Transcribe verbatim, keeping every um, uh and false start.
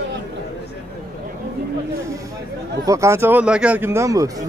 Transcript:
Buqa qancha bo'ldi aka, kimdan bu?